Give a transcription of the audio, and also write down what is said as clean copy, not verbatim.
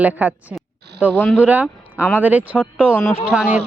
লেখাচ্ছে। তো বন্ধুরা, আমাদের এই ছোট্ট অনুষ্ঠানের।